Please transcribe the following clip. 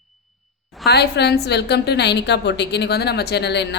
Hi friends, welcome to Nainika boutique. இன்றைக்கி வந்து நம்ம சேனலில் என்ன